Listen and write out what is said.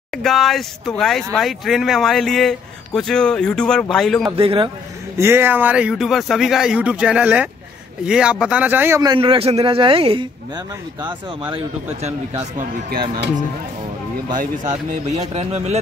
Guys तो guys भाई train में हमारे लिए कुछ यूट्यूबर भाई लोग आप देख रहे हो, ये हमारे यूट्यूबर सभी का यूट्यूब चैनल है। ये आप बताना चाहेंगे, अपना इंट्रोडक्शन देना चाहेंगे? मेरा नाम विकास है, हमारा यूट्यूब पे चैनल विकास कुमार VKR नाम से है। और ये भाई भी साथ में, भैया ट्रेन में मिले।